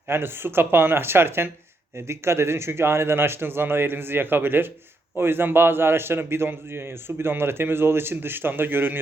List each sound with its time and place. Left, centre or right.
0.1 s a man's voice: right